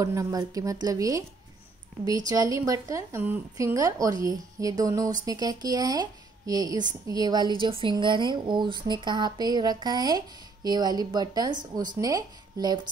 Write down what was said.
Number की, मतलब ये बीच वाली बटन फिंगर और ये दोनों उसने क्या किया है, ये वाली जो फिंगर है वो उसने कहाँ पे रखा है, ये वाली बटन्स उसने लेफ्ट।